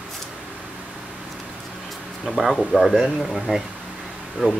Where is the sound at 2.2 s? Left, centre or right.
Centre.